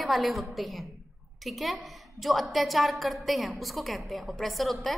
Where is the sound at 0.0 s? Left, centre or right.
Centre.